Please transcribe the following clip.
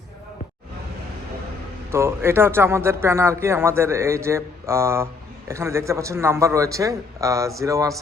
তো এটা হচ্ছে আমাদের প্যানা আর কি। আমাদের এই যে এখানে দেখতে পাচ্ছেন নাম্বার রয়েছে 01।